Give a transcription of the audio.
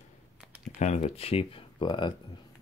Kind of a cheap